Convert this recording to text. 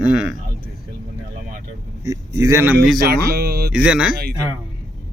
వాళ్ళు తీసుకెళ్ళమని అలా మాట్లాడుకుని. ఇదేనా మ్యూజియం? ఇదేనా? ఇదే.